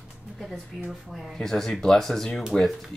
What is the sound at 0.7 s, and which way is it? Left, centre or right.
Speech, centre.